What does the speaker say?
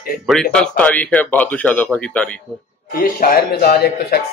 बड़ी तल्ख तारीख है बहादुर शाह ज़फ़र की तारीख में। ये शायर मिजाज एक तो शख्स।